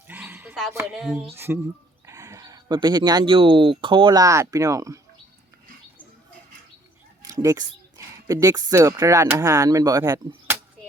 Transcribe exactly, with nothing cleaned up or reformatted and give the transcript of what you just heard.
ผู้สาวเบอร์หนึ่ง มันไปเฮ็ดงานอยู่โคราชพี่น้อง เด็ก เป็นเด็กเสิร์ฟร้านอาหารแม่นบอกไอ้แพท เช